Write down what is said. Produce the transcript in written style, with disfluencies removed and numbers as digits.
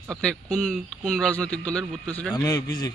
আপনি কোন কোন রাজনৈতিক দলের বুথ প্রেসিডেন্ট? আমি বিজেপি।